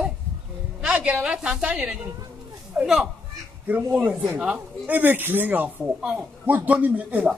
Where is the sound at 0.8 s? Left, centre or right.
Centre.